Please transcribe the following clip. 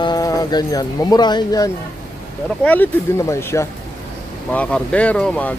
Ganyan. Mamurahin yan. Pero quality din naman siya. Mga kardero, mga